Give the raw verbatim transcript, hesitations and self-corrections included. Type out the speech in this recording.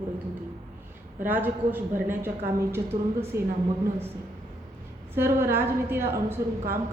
पुरवीत होती. राजकोष भरण्याच्या कामी चतुरंग सेना मग्न असे. सर्व राजनीतीला अनुसरून काम.